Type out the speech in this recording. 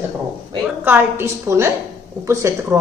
சேர்த்துக்குருவோம். ஒரு 1/4 டீஸ்பூனு உப்பு சேர்த்துக்குருவோம்.